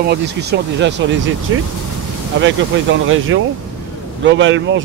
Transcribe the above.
En discussion déjà sur les études avec le président de région. Globalement,